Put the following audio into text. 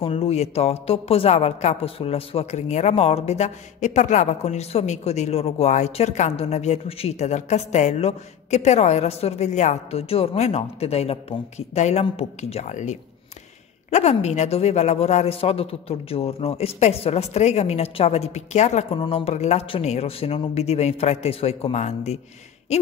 Con lui e Toto, posava il capo sulla sua criniera morbida e parlava con il suo amico dei loro guai, cercando una via d'uscita dal castello che però era sorvegliato giorno e notte dai lampucchi gialli. La bambina doveva lavorare sodo tutto il giorno e spesso la strega minacciava di picchiarla con un ombrellaccio nero se non ubbidiva in fretta ai suoi comandi.